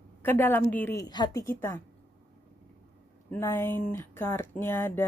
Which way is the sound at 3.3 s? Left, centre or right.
Centre.